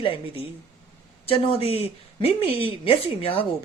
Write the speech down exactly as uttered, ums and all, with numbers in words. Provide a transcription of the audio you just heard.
လိုက်မိသည်။ကျွန်တော်သည်မိမိ၏မျက်စိများကို။